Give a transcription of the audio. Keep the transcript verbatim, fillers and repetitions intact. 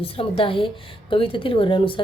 दुसरा मुद्दा आहे, कवितेतील वर्णनानुसार.